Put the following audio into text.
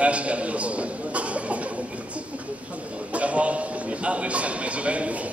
Här ska bli så roligt. Jag har aldrig känt mig så välkommen.